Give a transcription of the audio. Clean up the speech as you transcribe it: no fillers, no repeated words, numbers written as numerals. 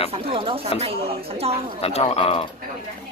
Sám thường đâu, sám này sám cho. Sám cho.